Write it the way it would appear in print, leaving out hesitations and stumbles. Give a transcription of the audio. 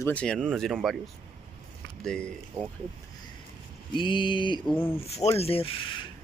Les voy a enseñar, nos dieron varios de Onge y un folder.